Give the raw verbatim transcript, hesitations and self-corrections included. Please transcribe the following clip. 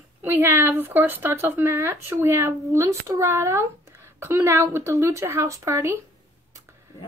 We have, of course, starts off match. We have Lince Dorado coming out with the Lucha House Party.